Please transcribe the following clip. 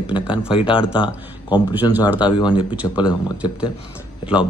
చెప్పిన. కానీ ఫైట్ ఆడతా, కాంపిటీషన్స్ ఆడతా అవి ఇవి అని చెప్పి చెప్పలేదు మాకు. చెప్తే ఇట్లా.